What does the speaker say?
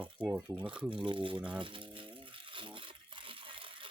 ข้าวคั่วถุงละครึ่งโลนะครับ โอ้เนาะ